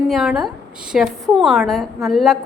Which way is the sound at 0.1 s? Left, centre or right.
Centre.